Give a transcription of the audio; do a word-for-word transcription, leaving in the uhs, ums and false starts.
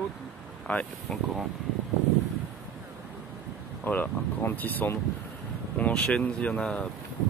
Ouais, encore un. Voilà, encore un petit sandre. On enchaîne, il y en a.